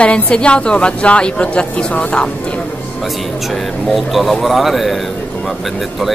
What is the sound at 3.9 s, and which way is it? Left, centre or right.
Speech, centre.